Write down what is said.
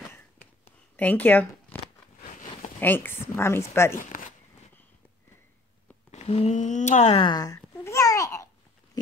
Thank you. Thanks, Mommy's buddy. Mwah.